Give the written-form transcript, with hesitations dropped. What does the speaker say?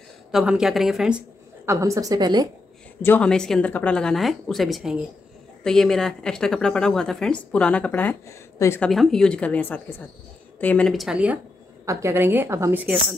तो अब हम क्या करेंगे फ्रेंड्स, अब हम सबसे पहले जो हमें इसके अंदर कपड़ा लगाना है उसे बिछाएंगे। तो ये मेरा एक्स्ट्रा कपड़ा पड़ा हुआ था फ्रेंड्स, पुराना कपड़ा है, तो इसका भी हम यूज कर रहे हैं साथ के साथ। तो ये मैंने बिछा लिया। अब क्या करेंगे, अब हम इसके